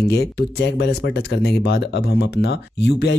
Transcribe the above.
तो check balance पर touch करने के बाद अब हम अपना यूपीआई